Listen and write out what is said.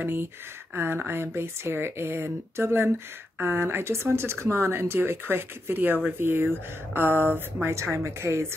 Jenny and I am based here in Dublin, and I just wanted to come on and do a quick video review of my time with Kay's.